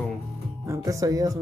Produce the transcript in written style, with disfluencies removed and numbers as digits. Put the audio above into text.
Antes oías.